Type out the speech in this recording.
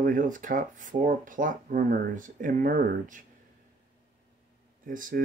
Beverly Hills Cop 4 plot rumors emerge. This